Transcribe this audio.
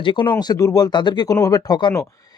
যে কোনো অংশে দুর্বল তাদেরকে কোনোভাবে ঠকানো।